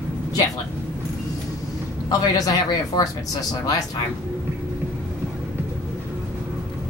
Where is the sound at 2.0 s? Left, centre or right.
Left.